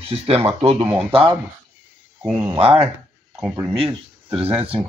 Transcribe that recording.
Sistema todo montado, com ar comprimido, 350.